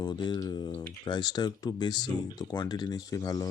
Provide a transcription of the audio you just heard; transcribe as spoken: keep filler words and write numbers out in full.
ওদের প্রাইসটা একটু বেশি, তো কোয়ান্টিটি নিশ্চয়ই ভালো।